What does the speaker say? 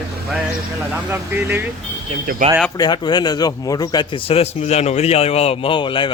ભાઈ, પેલા રામ રામ કરી લેવી, કેમ કે ભાઈ આપણે હાટું હે ને જો મોઢુકાથી સરસ મજાનો વરિયાળી વાળો માવો લાવ્યા.